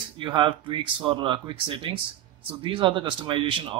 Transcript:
You have tweaks for quick settings. So these are the customization